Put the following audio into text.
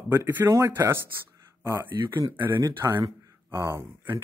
But if you don't like tests, you can at any time enter.